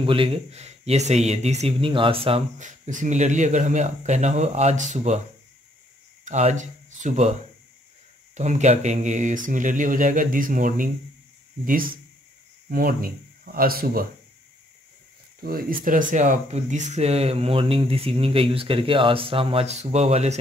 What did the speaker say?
बोलेंगे, ये सही है, this evening आज शाम। तो सिमिलरली अगर हमें कहना हो आज सुबह, आज सुबह, तो हम क्या कहेंगे? सिमिलरली हो जाएगा this morning, this morning, आज सुबह। तो इस तरह से आप this morning, this evening का यूज़ करके आज शाम, आज सुबह वाले।